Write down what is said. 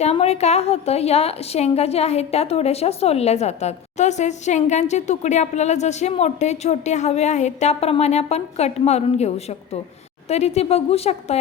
त्यामुळे काय होतं, या शेंगा ज्या आहेत त्या थोड्याशा सोलल्या जातात. तसेच शेंगांचे तुकडे आपल्याला जसे मोठे छोटे हवे आहेत त्याप्रमाणे आपण कट मारून घेऊ शकतो. तरी ते बघू शकता.